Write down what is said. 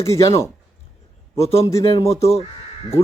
কি জানো, প্রথম দিনের মতো।